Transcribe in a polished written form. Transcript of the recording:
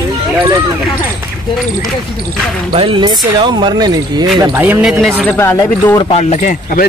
भाई लेके जाओ, मरने नहीं चाहिए। भाई हमने इतने से पाल भी दो और पाल रखे। अबे।